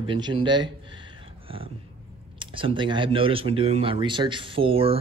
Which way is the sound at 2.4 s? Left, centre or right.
Right.